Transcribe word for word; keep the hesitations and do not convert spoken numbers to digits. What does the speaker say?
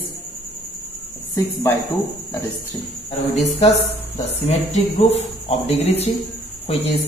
six by two, that is three. Here we discuss the symmetric group of degree three, which is.